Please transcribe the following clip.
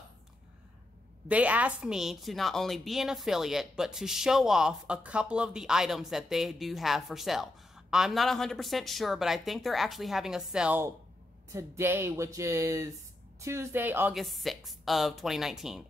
They asked me to not only be an affiliate, but to show off a couple of the items that they do have for sale. I'm not 100% sure, but I think they're actually having a sale today, which is Tuesday, August 6th of 2019.